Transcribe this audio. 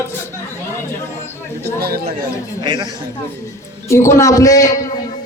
एकूण आपले.